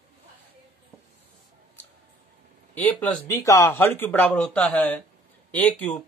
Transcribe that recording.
ए plus B का whole cube बराबर होता है ए क्यूब।